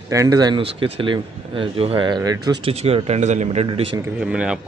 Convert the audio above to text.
10 design उसके थे जो है ready to stitch के और 10 design limited edition के थे। मैंने आपको।